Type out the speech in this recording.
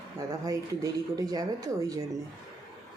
দাদাভাই একটু দেরি করে যাবে তো ওই জন্যে।